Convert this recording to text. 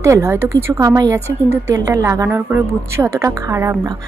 তেল হয়তো কিছু কামাই আছে, কিন্তু তেলটা লাগানোর পরে বুঝছি অতটা খারাপ না।